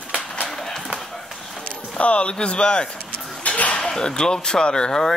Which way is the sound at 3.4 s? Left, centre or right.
Left.